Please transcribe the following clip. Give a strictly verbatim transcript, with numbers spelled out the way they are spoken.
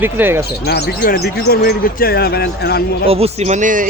বিক্রি হয়ে গেছে? না, বিক্রি হয় না, বিক্রি করবো, এটি বেচে আনবো। ও বুঝছি, মানে।